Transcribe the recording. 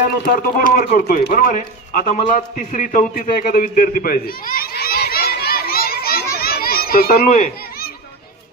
वयानुसार तो बरोबर करतोय, बरोबर आहे. आता मला तिसरी चौथीचा एखादा विद्यार्थी पाहिजे. चल तन्नू आहे.